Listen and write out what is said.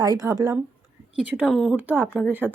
তাই ভাবলাম কিছুটা মুহূর্ত আপনাদের সাথে।